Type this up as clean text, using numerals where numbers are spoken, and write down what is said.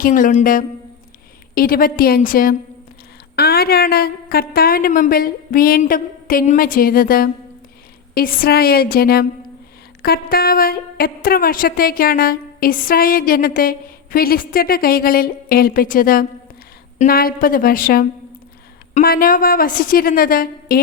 വാക്യങ്ങളുണ്ട്. 25. ആരാണ് കർത്താവിന്റെ മുമ്പിൽ വീണ്ടും തിന്മ ചെയ്തത്? ഇസ്രായേൽ ജനം. കർത്താവ് എത്ര വർഷത്തേക്കാണ് ഇസ്രായേൽ ജനത്തെ ഫിലിസ്ത്യരുടെ കൈകളിൽ ഏൽപ്പിച്ചത്? 40 വർഷം. മനോവ വസിച്ചിരുന്നത്